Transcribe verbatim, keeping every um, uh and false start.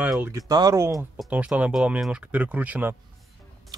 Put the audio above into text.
Гитару, потому что она была у меня немножко перекручена.